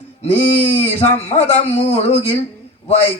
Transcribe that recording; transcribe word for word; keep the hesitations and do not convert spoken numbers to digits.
നീ സമ്മതം മുഴുകിൽ വൈ.